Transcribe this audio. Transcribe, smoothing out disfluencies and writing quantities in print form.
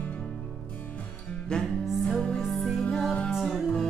So we sing up to.